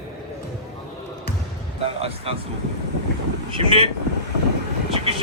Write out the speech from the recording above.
Asistan oldu. Şimdi çıkış.